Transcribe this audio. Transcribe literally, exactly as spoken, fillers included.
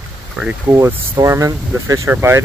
Pretty cool, it's storming, the fish are biting.